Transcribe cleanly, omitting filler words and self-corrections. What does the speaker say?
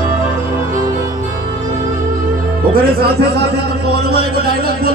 ओकरे साथे साथे तो पवनवा एगो डायलॉग बोल।